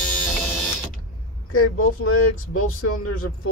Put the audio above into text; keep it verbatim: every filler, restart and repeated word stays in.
Okay, both legs, both cylinders are full.